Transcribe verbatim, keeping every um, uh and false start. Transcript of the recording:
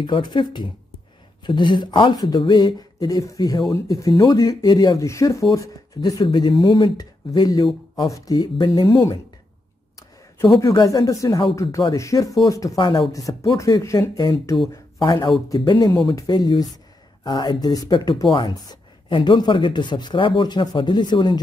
Got fifty. So this is also the way that if we have, if we know the area of the shear force, so this will be the moment value of the bending moment. So hope you guys understand how to draw the shear force to find out the support reaction and to find out the bending moment values uh, at the respective points. And don't forget to subscribe our channel for daily civil engineering.